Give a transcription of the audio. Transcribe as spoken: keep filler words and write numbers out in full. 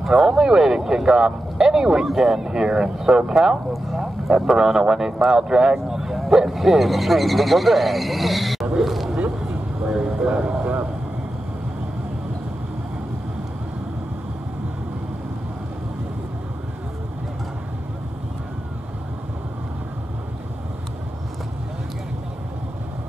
The only way to kick off any weekend here in SoCal at Barona one eight mile drag. This is Street Legal Drag.